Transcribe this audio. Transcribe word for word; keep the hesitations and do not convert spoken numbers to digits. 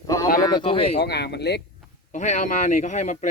เขาเอา ถ้ารถบรรทุก มาเขาให้ ท้องอ่างมันเล็ก เขาให้เอามาเนี่ยเขาให้มาแปล